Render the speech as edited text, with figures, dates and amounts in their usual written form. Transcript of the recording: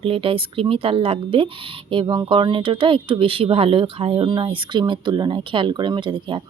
Chocolate আইসক্রিমই তার লাগবে এবং কর্নেটোটা একটু বেশি ভালো খায় অন্য আইসক্রিমের তুলনায়। খেয়াল করে মেয়েটা দেখি এখন।